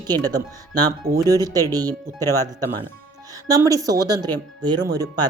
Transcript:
േണ്ടതും നാം ഓരോരുത്തരുടെയും ഉത്തരവാദിത്തമാണ്. നമ്മുടെ സ്വാതന്ത്ര്യം വെറുമൊരു